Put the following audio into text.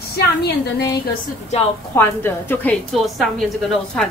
下面的那一个是比较宽的，就可以做上面这个肉串。